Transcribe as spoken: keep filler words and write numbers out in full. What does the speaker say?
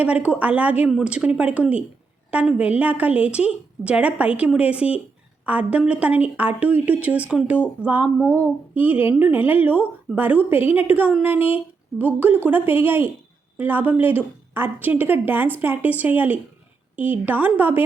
వరకు అలాగే ముడుచుకుని పడుకుంది. తను వెళ్ళాక లేచి జడ పైకి ముడేసి అద్దంలో తనని అటూ ఇటూ చూసుకుంటూ, వామ్మో, ఈ రెండు నెలల్లో బరువు పెరిగినట్టుగా ఉన్నానే, బుగ్గలు కూడా పెరిగాయి. లాభం లేదు, అర్జెంటుగా డ్యాన్స్ ప్రాక్టీస్ చేయాలి. ఈ డాన్ బాబే.